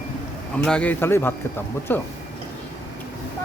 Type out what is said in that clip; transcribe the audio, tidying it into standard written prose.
আমরা আগে এই থালেই ভাত খেতাম, বুঝছো?